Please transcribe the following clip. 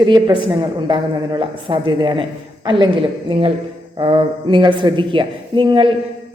ചെറിയ പ്രശ്നങ്ങൾ ഉണ്ടാകുന്നതിനുള്ള സാധ്യതയാണ്. അല്ലെങ്കിലും നിങ്ങൾ ശ്രദ്ധിക്കുക, നിങ്ങൾ.